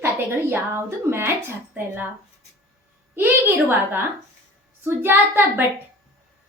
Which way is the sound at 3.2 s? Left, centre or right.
Right.